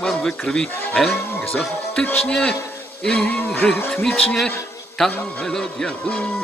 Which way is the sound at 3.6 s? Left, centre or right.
Centre.